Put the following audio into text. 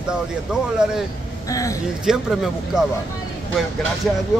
Dado $10 y siempre me buscaba. Pues gracias a Dios.